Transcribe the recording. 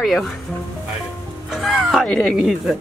Are you? Hiding. Hiding, he said.